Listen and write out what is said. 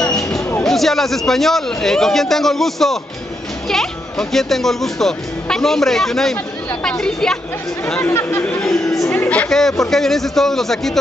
Tú sí hablas español, ¿con quién tengo el gusto? ¿Qué? ¿Con quién tengo el gusto? Tu nombre, your name. Patricia. ¿Por qué viniste todos los aquí?